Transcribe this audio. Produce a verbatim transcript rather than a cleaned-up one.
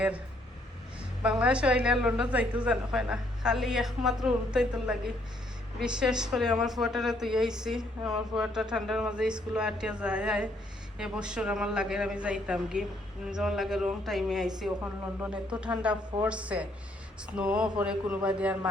বাংলাদেশ আইলে আর লন্ডন যাইতেও জানো হয় না, খালি একমাত্র উঠতেই লাগে। বিশেষ করে আমার ফুয়াটারে তুই আইছি, আমার ফুয়াটা ঠান্ডার মাঝে স্কুলে আটিয়া যায় আয়। এবছর আমার লাগে আমি যাইতাম কি, যেমন লাগে রং টাইমে আইছি। ওখান লন্ডনে এত ঠান্ডা পড়ছে, স্নো পরে কোনোবা দিয়ে আর।